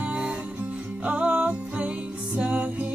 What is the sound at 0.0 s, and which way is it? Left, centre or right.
Music, centre.